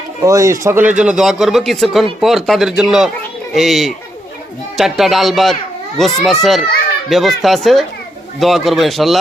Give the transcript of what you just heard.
ওই সকলের জন্য দোয়া করব। কিছুক্ষণ পর তাদের জন্য এই চারটা ডাল ভাত গোস মাছের ব্যবস্থা আছে, দোয়া করবো ইনশাল্লাহ।